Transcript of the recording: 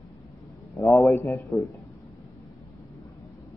It always has fruit.